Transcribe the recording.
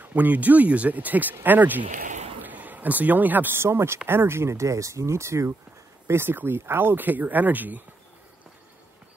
When you do use it, it takes energy. And so you only have so much energy in a day. So you need to basically allocate your energy.